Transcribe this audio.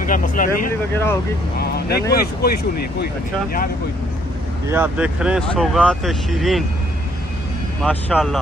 का मसला नहीं है। फैमिली वगैरह होगी? हाँ, नहीं, कोई इशू नहीं है, कोई इशू नहीं है। यहाँ पे कोई इशू नहीं। ये आप देख रहे हैं सौगात शीरीन, माशाअल्लाह।